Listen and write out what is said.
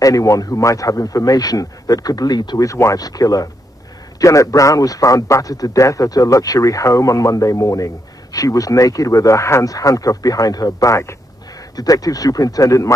Anyone who might have information that could lead to his wife's killer. Janet Brown was found battered to death at her luxury home on Monday morning. She was naked with her hands handcuffed behind her back. Detective Superintendent